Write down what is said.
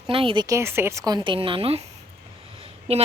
ಇದಕ್ಕೆ ಸೇರಿಸ್ಕೊತೀನಿ ನಾನು. ನಿಮ್ಮ.